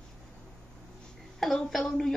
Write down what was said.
Hello, fellow New